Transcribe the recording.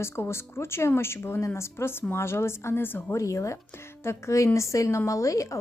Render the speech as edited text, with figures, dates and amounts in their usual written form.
Обов'язково скручуємо, щоб вони у нас просмажились, а не згоріли. Такий не сильно малий,